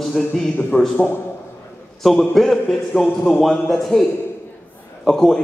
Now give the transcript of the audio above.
Is indeed the firstborn. So the benefits go to the one that's hated, according